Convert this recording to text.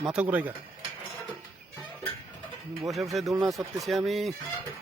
মাথা ঘুরাইগা। বসে বসে দোলনা চড়তেছি আমি।